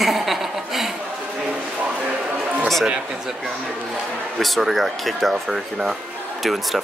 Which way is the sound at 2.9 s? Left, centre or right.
Centre.